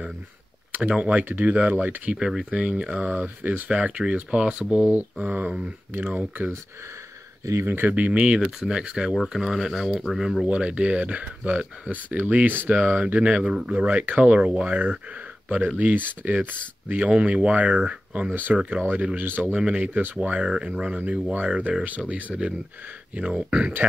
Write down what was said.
And I don't like to do that. I like to keep everything as factory as possible, you know, because it even could be me that's the next guy working on it, and I won't remember what I did. But at least I didn't have the right color of wire, but at least it's the only wire on the circuit. All I did was just eliminate this wire and run a new wire there, so at least I didn't, you know, tap.